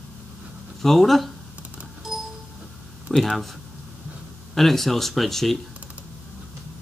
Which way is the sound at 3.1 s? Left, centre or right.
Centre.